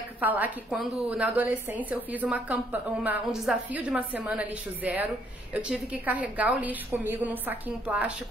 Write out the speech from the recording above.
Falar que quando na adolescência eu fiz um desafio de uma semana lixo zero, eu tive que carregar o lixo comigo num saquinho plástico.